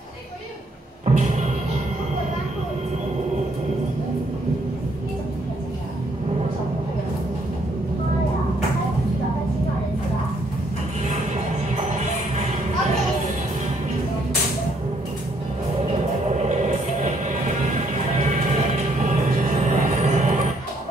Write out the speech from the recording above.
你怎么突然在这儿？我小红还有他呀，还不去找他心上人去了。